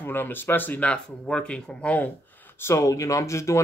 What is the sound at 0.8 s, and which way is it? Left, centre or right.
Speech, left.